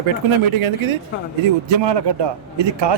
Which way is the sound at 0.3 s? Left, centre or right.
Right.